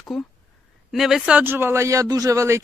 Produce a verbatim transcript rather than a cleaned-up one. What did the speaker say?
Не висаджувала я дуже великі.